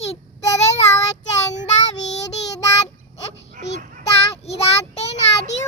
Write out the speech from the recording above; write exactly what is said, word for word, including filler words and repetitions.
ഇത്ര ചെണ്ട വീട് ഇതാ ഇത്ത ഇതാട്ടെ. നടി.